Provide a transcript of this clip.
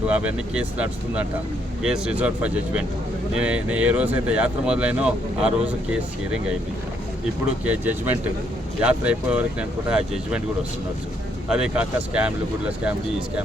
అవన్నీ case నడుస్తుందంట, case reserve for judgement. నేను ఏ రోజైతే యాత్ర మొదలైనో ఆ రోజు కేసు హియరింగ్ అయింది. ఇప్పుడు జడ్జ్మెంట్ యాత్ర అయిపోయే వరకు నేను కూడా ఆ జడ్జ్మెంట్ కూడా వస్తుండొచ్చు. అదే కాక స్కామ్లు, గుడ్ల స్కామ్లు, ఈ స్కామ్.